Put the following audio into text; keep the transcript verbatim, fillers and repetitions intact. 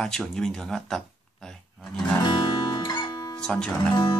Ba trưởng như bình thường các bạn tập. Đây, nó như là son trưởng này.